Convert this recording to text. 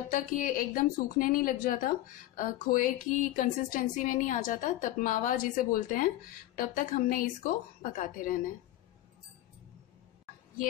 तक ये एकदम सूखने नहीं लग जाता, खोए की कंसिस्टेंसी में नहीं आ जाता, तब मावा जिसे बोलते हैं, तब तक हमने इसको पकाते रहना है। ये।